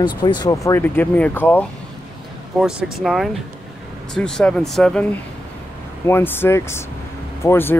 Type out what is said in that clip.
Please feel free to give me a call. 469-277-1640.